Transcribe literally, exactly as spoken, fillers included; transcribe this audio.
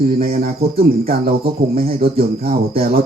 คือในอนาคตก็เหมือนกันเราก็คงไม่ให้รถยนต์เข้า แต่เรา